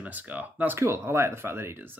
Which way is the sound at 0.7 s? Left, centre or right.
Right.